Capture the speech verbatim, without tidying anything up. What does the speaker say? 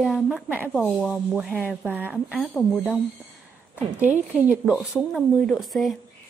Mát mẻ vào mùa hè và ấm áp vào mùa đông, thậm chí khi nhiệt độ xuống năm mươi độ C.